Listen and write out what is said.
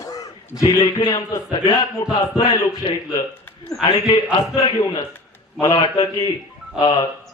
जी लेखणी आमचं सगळ्यात मोठं अस्त्र आहे लोकशाहीतलं, आणि ते अस्त्र घेऊनच मला वाटतं की.